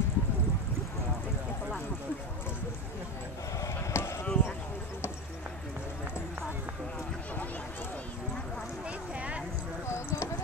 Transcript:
It's a lot more. We actually sent it to. Hey, Pat. Close over.